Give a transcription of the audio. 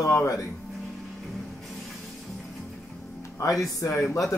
Already. I just say, let the